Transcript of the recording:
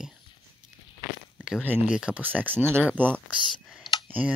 Go ahead and get a couple stacks of netherite blocks. And